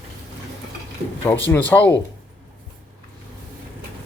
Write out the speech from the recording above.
자, 없으면 4, 5.